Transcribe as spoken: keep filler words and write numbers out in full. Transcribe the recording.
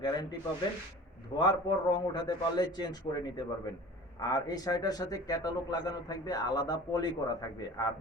Guarantee পাবেন, ধোয়ার পর রং ওঠাতে পারলে চেঞ্জ করে নিতে পারবেন। আর এই শাড়িটার সাথে ক্যাটালগ লাগানো থাকবে, আলাদা পলি করা থাকবে। আর।